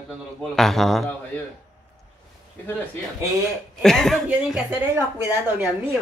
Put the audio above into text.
Ajá. Eso tienen que hacer ellos cuidándome a mí.